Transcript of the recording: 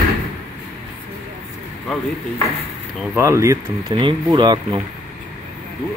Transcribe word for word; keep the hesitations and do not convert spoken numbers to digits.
Valeta aí, né? Tem uma valeta, não tem nem buraco não.